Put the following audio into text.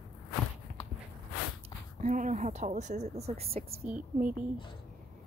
I don't know how tall this is. It's like 6 feet, maybe.